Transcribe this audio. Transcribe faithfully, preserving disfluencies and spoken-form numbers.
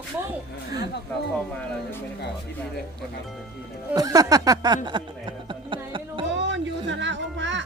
เราเข้ามาเรายังไม่ได้ขอที่ดีเลยนะครับพื้นที่เลย ไหนไม่รู้ โน่นอยู่สระองค์พระ